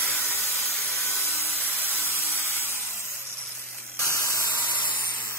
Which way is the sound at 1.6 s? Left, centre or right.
Left.